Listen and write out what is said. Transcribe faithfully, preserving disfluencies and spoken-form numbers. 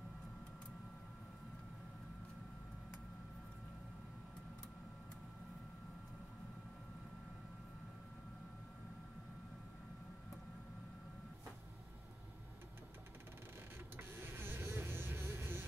(no speech)